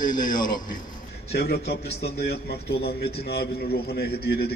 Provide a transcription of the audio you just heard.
Eyle ya Rabbi. Çevre kabristanda yatmakta olan Metin abinin ruhuna hediyeledik.